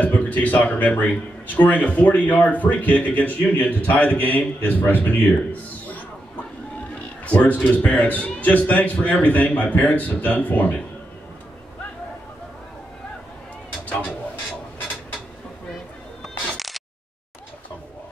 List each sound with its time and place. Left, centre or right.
0.0 s speech: left
7.0 s speech: left
16.5 s a sound: centre